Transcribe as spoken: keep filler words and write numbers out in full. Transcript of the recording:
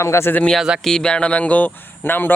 আম গাছে যে Miyazaki, banana mango, নাম।